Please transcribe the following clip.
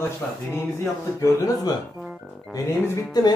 Arkadaşlar deneyimizi yaptık, gördünüz mü? Deneyimiz bitti mi?